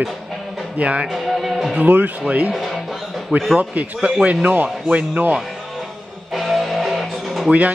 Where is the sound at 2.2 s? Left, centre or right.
Right.